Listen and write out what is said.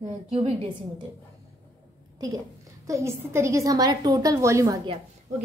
cubic decimetre, ठीक है। तो इसी तरीके से हमारा टोटल वॉल्यूम आ गया। ओके।